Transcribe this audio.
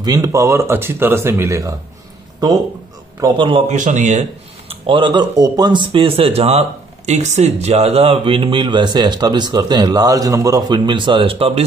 Wind power अच्छी तरह से मिलेगा। तो प्रॉपर लोकेशन ही है। और अगर ओपन स्पेस है जहां एक से ज्यादा विंड मिल वैसे एस्टेब्लिश करते हैं, large number of wind mills are establish.